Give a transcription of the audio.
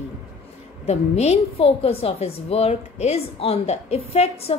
The main focus of his work is on the effects of